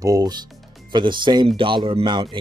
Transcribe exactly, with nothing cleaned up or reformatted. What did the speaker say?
For the same dollar amount.